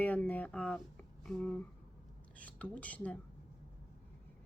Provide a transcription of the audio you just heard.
Не, а штучне.